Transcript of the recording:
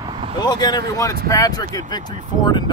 Hello again, everyone. It's Patrick at Victory Ford and